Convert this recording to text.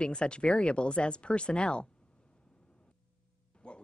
Such variables as personnel.